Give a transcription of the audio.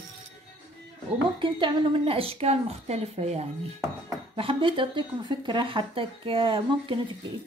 وممكن تعملوا منه أشكال مختلفة يعني. فحبيت أعطيكم فكرة حتى ممكن.